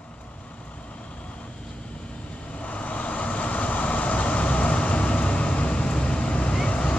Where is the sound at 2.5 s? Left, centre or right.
Left.